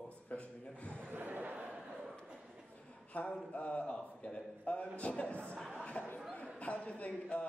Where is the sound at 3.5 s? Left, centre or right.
Left.